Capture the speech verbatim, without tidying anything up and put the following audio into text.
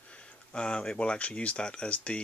Uh, it will actually use that as the